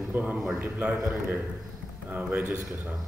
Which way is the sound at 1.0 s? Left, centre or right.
Right.